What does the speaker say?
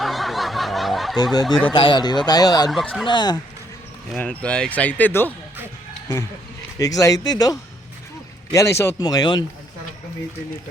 Dito tayo, dito tayo. Unbox mo na. Yan, excited oh. Excited oh. Yan ay suot mo ngayon. Ang sarap gamitin nito.